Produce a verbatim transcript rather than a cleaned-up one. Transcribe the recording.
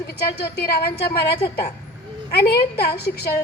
विचार ज्योतिरावांच्या मनात होता आणि एकदा शिक्षण.